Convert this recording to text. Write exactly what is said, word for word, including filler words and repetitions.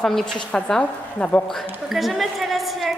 Wam nie przeszkadzał. Na bok. Pokażemy teraz, jak